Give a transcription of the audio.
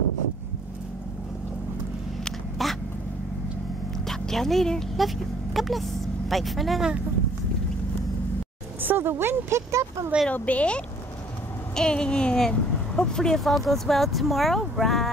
Yeah. Talk to y'all later. Love you. God bless. Bye for now. So the wind picked up a little bit, and hopefully if all goes well tomorrow,